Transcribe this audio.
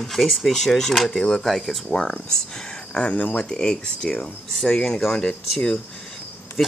Basically shows you what they look like as worms and what the eggs do. So you're going to go into two.